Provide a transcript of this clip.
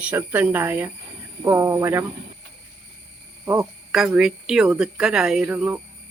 വശത്തുണ്ടായ ഗോവരം ഒക്കെ വെട്ടി ഒതുക്കലായിരുന്നു.